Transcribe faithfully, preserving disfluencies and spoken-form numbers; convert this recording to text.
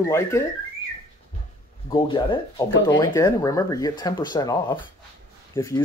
Like it, go get it. I'll put the link Go get it. in. And remember, you get ten percent off if you